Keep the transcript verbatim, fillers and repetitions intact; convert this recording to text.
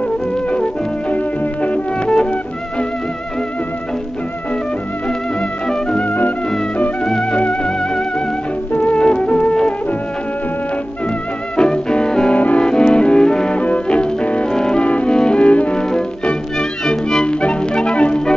(no speech)